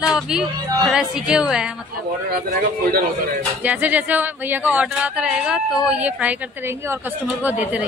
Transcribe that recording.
अभी थोड़ा सीखे हुए हैं, मतलब ऑर्डर आता रहेगा, गोल्डन होता रहेगा। जैसे जैसे भैया का ऑर्डर आता रहेगा तो ये फ्राई करते रहेंगे और कस्टमर को देते रहेंगे।